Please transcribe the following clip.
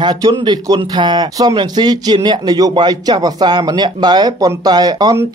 ជនរិះគន់ថា សម រង្ស៊ីជាអ្នកនយោបាយចាស់វស្សាម្នាក់ដែរ ប៉ុន្តែអន់